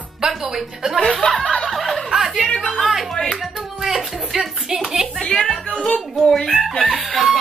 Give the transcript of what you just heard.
Бордовый. А, серо-голубой. Я думала, это цвет теней. Серо-голубой, я бы сказала.